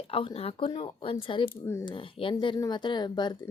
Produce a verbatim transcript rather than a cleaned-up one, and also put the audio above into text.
ಅವು ನಾಲ್ಕೂ ಒಂದು ಸಾರಿ ಎಂದರ್ನು ಮಾತ್ರ ಬರ್ದು.